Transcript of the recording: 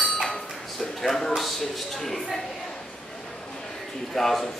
September 16th, 2000.